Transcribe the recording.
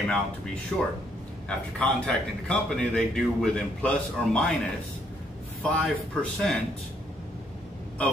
Out to be short. After contacting the company, they do within plus or minus 5% of